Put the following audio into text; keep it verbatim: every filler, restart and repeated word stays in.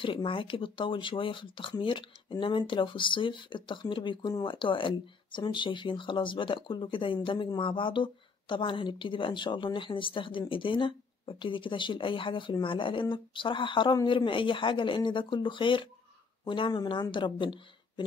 معاكي، بتطول شوية في التخمير، إنما انت لو في الصيف التخمير بيكون وقته أقل. زي ما أنتم شايفين خلاص بدأ كله كده يندمج مع بعضه. طبعا هنبتدي بقى ان شاء الله ان إحنا نستخدم ايدينا، وابتدي كده اشيل اي حاجة في المعلقة، لأن بصراحة حرام نرمي اي حاجة، لأن ده كله خير ونعمه من عند ربنا.